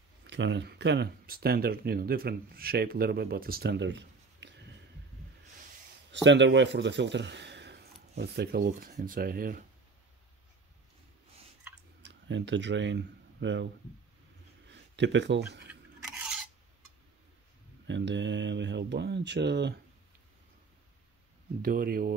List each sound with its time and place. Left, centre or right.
0.2 s speech: right
6.2 s speech: right
12.0 s speech: right
14.7 s speech: right
17.8 s speech: right
21.5 s speech: right